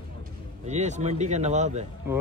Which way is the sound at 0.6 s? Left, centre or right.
Right.